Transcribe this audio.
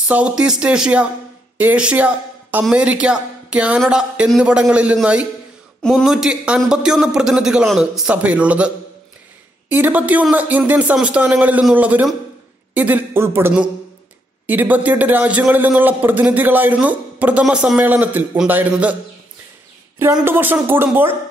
South East Asia, Asia, America, Canada എന്നിവിടങ്ങളിൽ നിന്നായി 351 പ്രതിനിധികളാണ് സഭയിലുള്ളത്. 21 Indian സംസ്ഥാനങ്ങളിൽ നിന്നുള്ളവരും ഇതിൽ ഉൾപ്പെടുന്നു. 28 രാജ്യങ്ങളിൽ നിന്നുള്ള പ്രതിനിധികളായിരുന്നു പ്രഥമ സമ്മേളനത്തിൽ ഉണ്ടായിരുന്നത്. 2 വർഷം കൂടുമ്പോൾ.